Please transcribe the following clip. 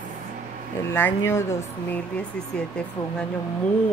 El año 2017 fue un año muy